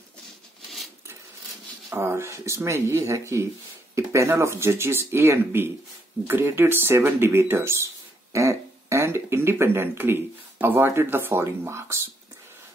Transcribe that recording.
और इसमें ये है कि a panel of judges A and B graded 7 debaters and independently awarded the following marks.